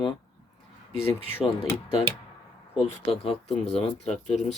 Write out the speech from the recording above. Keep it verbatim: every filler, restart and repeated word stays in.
Ama bizimki şu anda iptal. Koltuktan kalktığımız zaman traktörümüz.